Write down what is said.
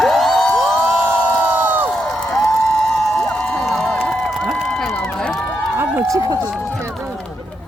잘 나와요? 잘 나와요? 한번 찍어줘.